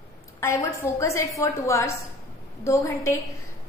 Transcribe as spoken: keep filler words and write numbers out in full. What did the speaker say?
I would focus it for two hours, दो घंटे।